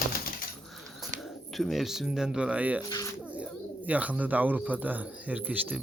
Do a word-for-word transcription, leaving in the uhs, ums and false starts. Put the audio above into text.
Tüm mevsimden dolayı yakında da Avrupa'da herkes işte.